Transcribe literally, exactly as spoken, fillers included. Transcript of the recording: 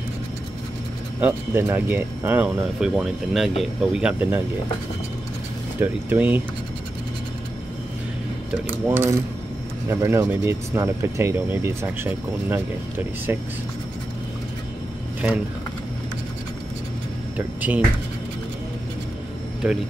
Oh, the nugget. I don't know if we wanted the nugget, but we got the nugget. thirty-three, thirty-one. Never know, maybe it's not a potato. Maybe it's actually a gold nugget. thirty-six, ten, thirteen, thirty.